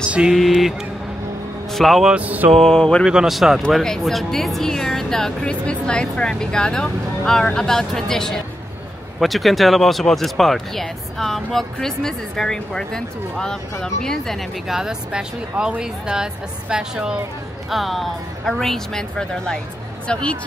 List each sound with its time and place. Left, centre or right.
0.3 s a man's voice: centre
2.0 s mantra: centre
2.5 s speech: centre
3.1 s speech: centre
14.8 s a woman's voice: centre
17.6 s speech: centre